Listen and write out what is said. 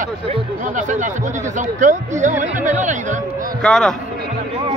Na segunda divisão, campeão ainda melhor ainda, né? Cara,